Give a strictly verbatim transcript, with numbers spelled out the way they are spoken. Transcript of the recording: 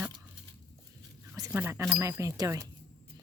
เขาสิมาหลักอนามัยเพิ่นจอย